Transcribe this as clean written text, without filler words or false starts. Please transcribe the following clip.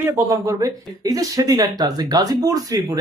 বদনাম করবে। এই যে সেদিন একটা যে গাজীপুর শ্রীপুরে।